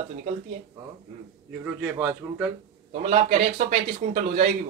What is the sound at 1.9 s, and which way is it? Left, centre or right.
Speech, centre.